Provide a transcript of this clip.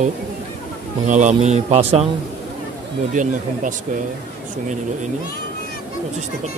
Mengalami pasang, kemudian menghempas ke Sungai Nilo ini. Persis tempat.